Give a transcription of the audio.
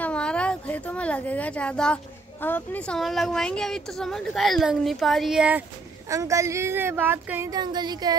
हमारा खेतों में लगेगा ज़्यादा। हम अपनी समर लगवाएंगे। अभी तो समर लग नहीं पा रही है। अंकल जी से बात करी तो अंकल जी कह।